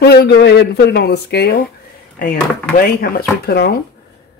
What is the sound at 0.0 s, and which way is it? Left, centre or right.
Speech, left.